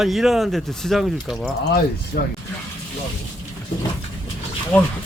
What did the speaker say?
아니, 일하는데 또 지장 줄까봐. 아이, 시장이.